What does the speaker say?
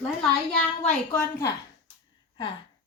หลายๆอย่างไว้ก่อนค่ะ ค่ะ